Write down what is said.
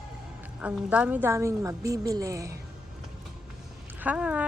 Ang dami-daming mabibili. Hi!